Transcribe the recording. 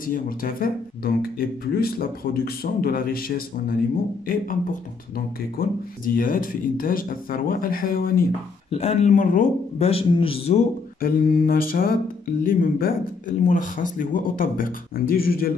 مرتفع، donc et plus la production de la richesse en animaux est importante، donc كيكون ازدياد في إنتاج الثروة الحيوانية. الآن نمروا باش ننجزو النشاط اللي من بعد الملخص اللي هو أطبق. عندي جوج ديال.